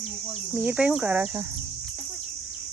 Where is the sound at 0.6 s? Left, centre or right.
Centre.